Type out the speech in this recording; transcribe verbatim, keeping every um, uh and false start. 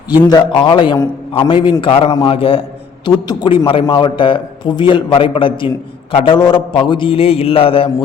இந்த ஆலயம் அமைவின் காரணமாக தூத்துக்குடி மறைமாவட்ட புவியியல் வரைபடத்தின் கடலோரப் பகுதியிலே இல்லாத.